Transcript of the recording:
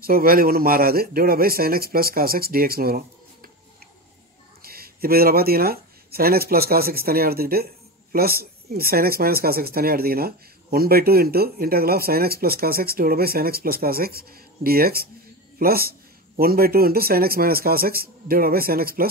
So value ஒன்றும் மாறாது. Divide by sine x plus cos x டிஎக்ஸ்னு வரும். இப்போ இதில் பார்த்தீங்கன்னா sine x plus cos x தனியாக எடுத்துக்கிட்டு plus sine x minus cos x தனியாக எடுத்தீங்கன்னா 1 by 2 into integral of sine x plus cos x divide by sine x plus cos x dx plus 1 by 2 into sine x minus cos x divide by sine x plus.